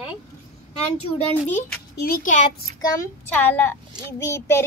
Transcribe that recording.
And చూడండి, ఇవి capsicum చాలా ఇవి.